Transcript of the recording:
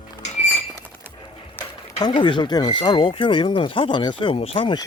한국에 있을 때는 쌀 5kg 이런 거는 사도 안 했어요. 뭐 사면.